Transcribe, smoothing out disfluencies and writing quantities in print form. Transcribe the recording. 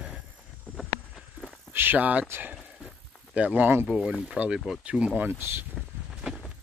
Shot that longbow in probably about 2 months.